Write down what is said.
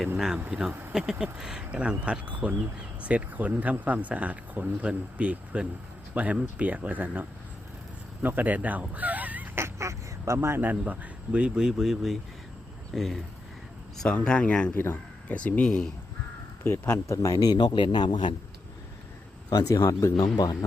ล่นน้ำพี่น้อง กำลังพัดขนเซ็ตขนทำความสะอาดขนเพิ่นปีกเพิ่นบ่ให้มันเปียกว่าซั่นเนาะ นกกระแดดเดา ประมาณนั้นบ่บุยบุยบุยบุย เออ สองทางยางพี่น้องก็สิมี พืชพันธุ์ต้นไม้นี่นกเล่นน้ำว่าหั่น ก่อนสิฮอดบึงหนองบอนเนาะ